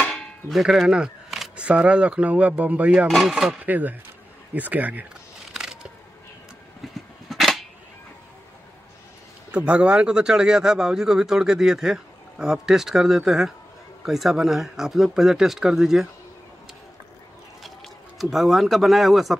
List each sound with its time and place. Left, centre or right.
0.0 s clang: centre
3.1 s speech: centre
3.6 s speech: right
5.5 s a sound: centre
9.5 s a man's voice: centre
17.6 s speech: centre